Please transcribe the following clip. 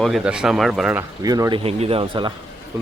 ಹೋಗಿ ದರ್ಶನ ಮಾಡಿ ಬರೋಣ. ವ್ಯೂ ನೋಡಿ ಹೆಂಗಿದೆ ಒಂದ್ಸಲ. ಫುಲ್.